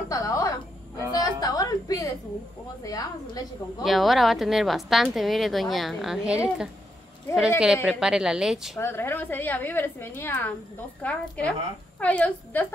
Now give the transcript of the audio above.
Hasta la hora. Hasta ahora él pide su, ¿cómo se llama? Su leche con coco. Y ahora va a tener bastante, mire, doña Angélica. Solo es que le prepare la leche. Cuando trajeron ese día víveres, venían dos cajas, creo. Ay, yo de esta